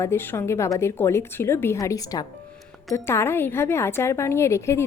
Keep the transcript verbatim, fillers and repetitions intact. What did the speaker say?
বাবাদের সঙ্গে বাবাদের কলিগ ছিল বিহারি স্টাফ, তো তারা এইভাবে আচার বানিয়ে রেখে দিত।